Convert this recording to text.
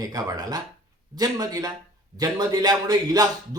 एका बाळाला जन्म दिला. जन्म दिल्यामुळे हिला.